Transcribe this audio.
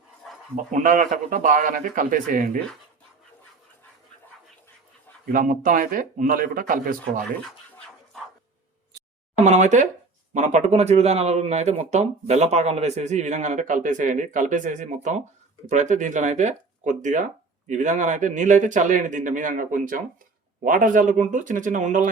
ఉండగట్టకుండా బాగానైతే కలిపేసేయండి. ఇలా మొత్తం అయితే ఉండలేకుండా కలిపేసుకోవాలి. మనమైతే మనం పట్టుకున్న చిరుధాన్యాలను అయితే మొత్తం బెల్లం పాకంలో వేసేసి ఈ విధంగా అయితే కలిపేసేయండి. కలిపేసేసి మొత్తం ఇప్పుడైతే దీంట్లోనైతే కొద్దిగా ఈ విధంగానైతే నీళ్ళు అయితే చల్లేయండి. దీంట్లో మీద కొంచెం వాటర్ చల్లుకుంటూ చిన్న చిన్న ఉండలు.